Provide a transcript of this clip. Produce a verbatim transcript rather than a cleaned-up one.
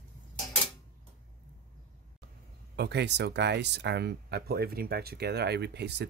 Okay, so guys, um, I put everything back together. I repasted.